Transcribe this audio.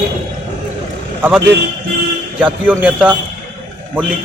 আমাদের জাতীয় নেতা মল্লিক।